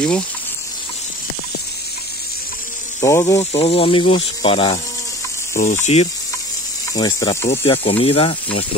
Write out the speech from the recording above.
Todo, todo, amigos, para producir nuestra propia comida, nuestro